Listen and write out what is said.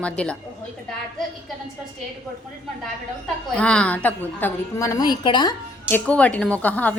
మధ్యలో. ఓహో, ఇక్కడ డాట్ ఇక్కడ నుంచి స్ట్రేట్ కొట్టుకుంటే మనం డాట్ తక్కువ. తక్కువ తక్కువ. ఇప్పుడు మనము ఇక్కడ ఎక్కువ పట్టినాము, ఒక హాఫ్.